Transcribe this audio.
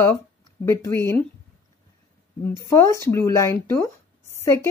Between first blue line to second.